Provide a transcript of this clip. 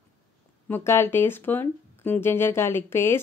3/4 tea spoon ginger garlic paste.